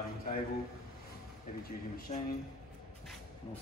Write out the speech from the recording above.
Table, heavy duty machine.